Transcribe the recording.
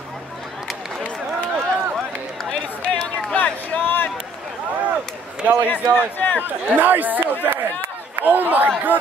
Way to stay on your cut, Sean. No, he's going. Nice, Sylvain. Oh my goodness.